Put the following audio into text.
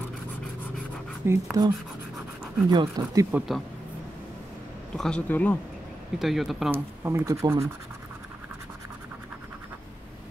Ήτα, γιώτα, τίποτα. Το χάσατε όλο; Ήτα, γιώτα, πράγμα. Πάμε για το επόμενο.